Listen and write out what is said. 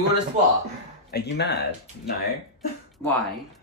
You want to swap? Are you mad? No. Why?